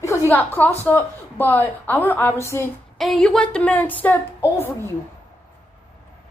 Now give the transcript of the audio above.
Because you got crossed up by Allen Iverson and you let the man step over you.